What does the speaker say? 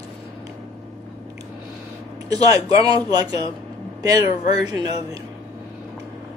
It's like grandma's like a better version of it.